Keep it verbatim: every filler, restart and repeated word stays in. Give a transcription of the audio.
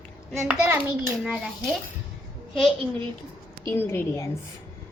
नंतर आम्ही घेणार आहे हे इंग्रेडियंट. इन्ग्रेडियंट्स.